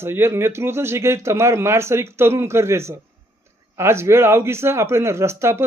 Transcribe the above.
येर नेतृत्व शे काही तमार मार सरीक तरुण कररे छ। आज वेळ आवगी छ आपणेन रस्ता पर।